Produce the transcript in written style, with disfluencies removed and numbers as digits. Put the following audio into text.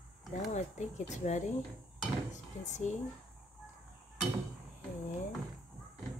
Now I think it's ready, as you can see. And